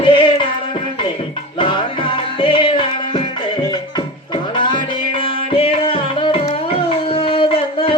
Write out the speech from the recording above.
நானே நானே நானே நானே நானே.